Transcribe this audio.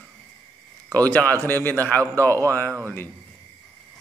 ក៏ចង់ឲ្យគ្នាមានដង្ហើមដកវ៉ា។